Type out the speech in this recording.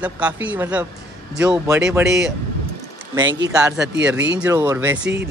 मतलब काफ़ी, मतलब जो बड़े बड़े महंगी कार्स आती है रेंज रोवर, वैसी।